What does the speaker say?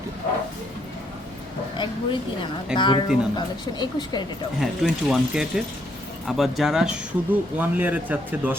1 ভরি 3 আনা। 1 ভরি 3 আনা। কালেকশন, 21 ক্যারেট এটা। হ্যাঁ, 21 ক্যারেটের। আবার যারা শুধু ওয়ান লেয়ারে চাচ্ছে 10।